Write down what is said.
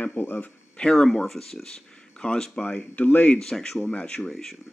Example of peramorphosis caused by delayed sexual maturation.